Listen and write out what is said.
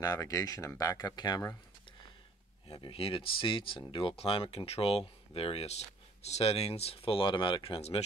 Navigation and backup camera. You have your heated seats and dual climate control, various settings, full automatic transmission.